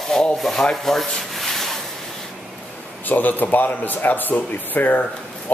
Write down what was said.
All the high parts so that the bottom is absolutely fair.